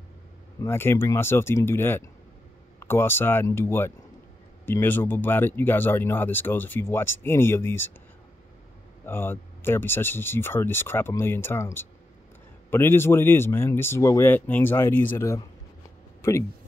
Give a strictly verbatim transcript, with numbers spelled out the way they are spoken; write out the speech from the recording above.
And I can't bring myself to even do that. Go outside and do what? Be miserable about it? You guys already know how this goes. If you've watched any of these, uh, therapy sessions, you've heard this crap a million times. But it is what it is, man. This is where we're at. Anxiety is at a pretty